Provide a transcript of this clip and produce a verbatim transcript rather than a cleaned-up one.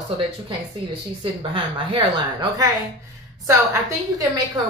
So that you can't see that she's sitting behind my hairline, okay? So I think you can make her